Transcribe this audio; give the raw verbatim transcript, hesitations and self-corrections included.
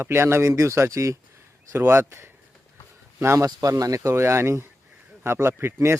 आपल्या नवीन दिवसाची सुरुवात नामस्मरणाने करूया आणि आपला फिटनेस.